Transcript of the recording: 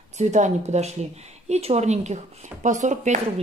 Цвета не подошли. И черненьких по 45 рублей.